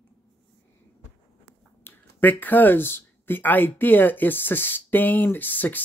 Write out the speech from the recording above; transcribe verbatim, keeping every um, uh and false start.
Because the idea is sustained success.